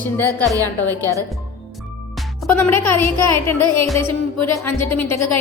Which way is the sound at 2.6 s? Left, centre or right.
Left.